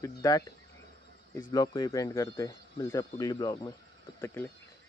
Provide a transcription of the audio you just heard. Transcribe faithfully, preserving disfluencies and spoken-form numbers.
With that इस blog को ये एंड करते हैं। मिलते हैं आपको अगले ब्लॉग में, तब तक के लिए।